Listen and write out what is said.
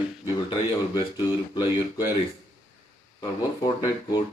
We will try our best to reply your queries. For more Fortnite code,